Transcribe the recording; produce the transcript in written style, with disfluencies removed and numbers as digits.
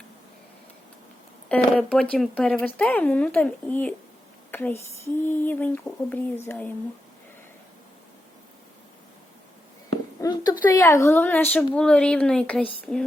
Потім перевертаємо, ну там і красивенько обрізаємо. Ну, тобто як, головне, щоб було рівно і красиво.